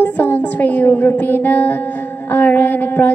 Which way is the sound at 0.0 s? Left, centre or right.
Left.